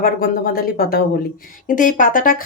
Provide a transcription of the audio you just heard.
আবার গন্ধমাদালি পাতাও বলি। কিন্তু এই পাতাটা।